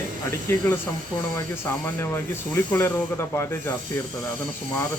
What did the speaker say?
ಅಡಿಕೆಗಳು ಸಂಪೂರ್ಣವಾಗಿ ಸಾಮಾನ್ಯವಾಗಿ ಸುಳಿಕೊಳೆ ರೋಗದ ಬಾಧೆ ಜಾಸ್ತಿ ಇರ್ತದೆ. ಅದನ್ನು ಸುಮಾರು.